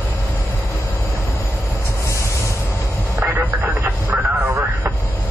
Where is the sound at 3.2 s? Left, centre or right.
Right.